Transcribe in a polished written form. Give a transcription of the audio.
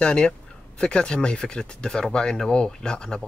الثانية فكرتها ما هي فكرة الدفع الرباعي انه اوه لا أنا أبغى.